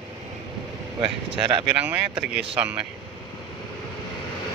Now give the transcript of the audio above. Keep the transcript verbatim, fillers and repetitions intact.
Wah, jarak pirang meter iki son neh.